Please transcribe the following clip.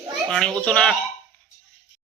પાણી ઓછું નાખ.